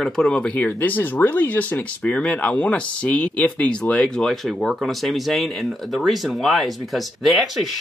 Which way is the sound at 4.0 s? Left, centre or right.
Centre.